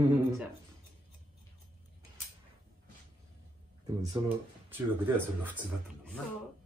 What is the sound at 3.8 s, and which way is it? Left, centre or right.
A woman's voice, centre.